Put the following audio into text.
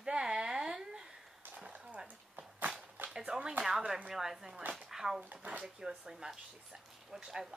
Then, God, it's only now that I'm realizing like how ridiculously much she sent me, which I love.